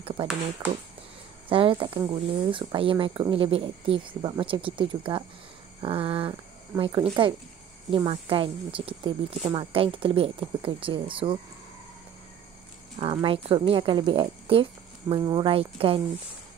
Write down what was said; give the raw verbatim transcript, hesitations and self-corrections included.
Kepada mikrob. Sarah letakkan gula supaya mikrob ni lebih aktif sebab macam kita juga, uh, mikrob ni kan dia makan macam kita, bila kita makan kita lebih aktif bekerja. So uh, mikrob ni akan lebih aktif menguraikan.